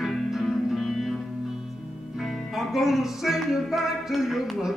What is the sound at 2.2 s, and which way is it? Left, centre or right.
Music, centre.